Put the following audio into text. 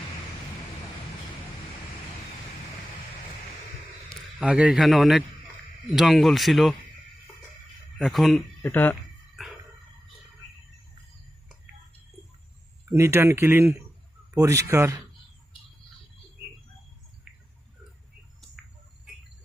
আগে এখানে অনেক জঙ্গল ছিল, এখন এটা neat and clean, পরিষ্কার।